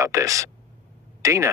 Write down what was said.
This. Dana.